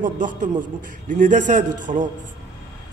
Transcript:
الضغط المظبوط، لأن ده سادد خلاص.